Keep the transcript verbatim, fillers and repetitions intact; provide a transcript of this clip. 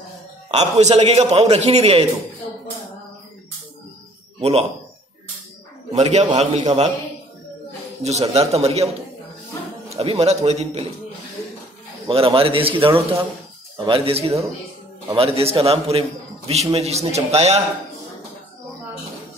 आपको ऐसा लगेगा पांव रख ही नहीं रहा है तो। बोलो आप, मर गया भाग मिल्खा भाग, जो सरदार था मर गया वो तो अभी मरा थोड़े दिन पहले, मगर हमारे देश की धरोहर था वो, हमारे देश की धरोहर, हमारे देश का नाम पूरे विश्व में जिसने चमकाया।